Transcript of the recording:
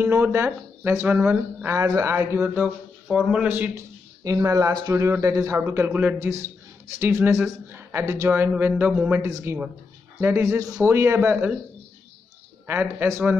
Know that S11, as I give the formula sheet in my last video, that is how to calculate these stiffnesses at the joint when the moment is given. That is 4EI by L at S11.